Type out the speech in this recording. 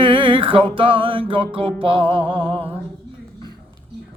Їхав танго копа.